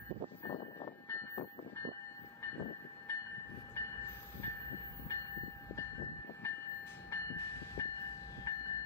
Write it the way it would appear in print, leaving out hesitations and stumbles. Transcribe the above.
(no speech)